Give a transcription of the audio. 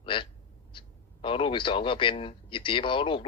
นะ ภาวรูปอีกสองก็เป็นอิตถีภาวรูป